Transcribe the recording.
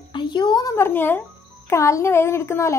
അയ്യോ എന്നും പറഞ്ഞ് കാലിന് വേദന എടുക്കുന്ന പോലെ.